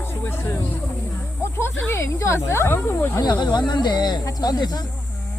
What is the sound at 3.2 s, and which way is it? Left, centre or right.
Speech, left.